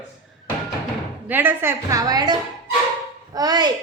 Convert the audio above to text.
રેડો સાહેબ, ખાવા હેડો. ઓય.